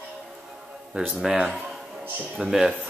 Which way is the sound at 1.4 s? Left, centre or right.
Centre.